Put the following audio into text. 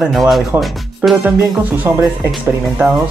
Renovado y joven, pero también con sus hombres experimentados.